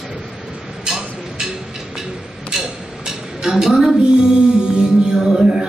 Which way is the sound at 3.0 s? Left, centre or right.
Centre.